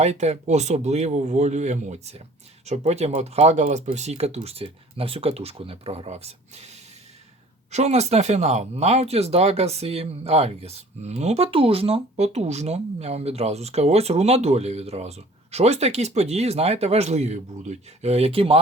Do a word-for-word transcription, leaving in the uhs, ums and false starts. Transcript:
Особливу волю емоціям. Щоб потім от Хагалас по всій катушці, на всю катушку не програвся. Що у нас на фінал? Наутіс, Дагас і Альгіс. Ну, потужно, потужно, я вам відразу скажу. Ось руна долі відразу. Щось такі події, знаєте, важливі будуть, е, які.